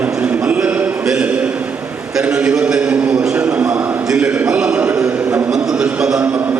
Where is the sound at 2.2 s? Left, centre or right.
Centre.